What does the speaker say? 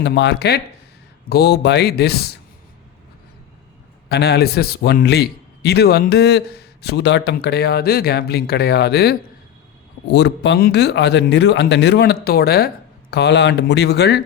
The market, go by this analysis only. இது வந்து சூதாட்டம் கிடையாது, கேம்பிளிங் கிடையாது. ஒரு பங்கு அந்த நிறுவனத்தோட காலாண்டு முடிவுகள்.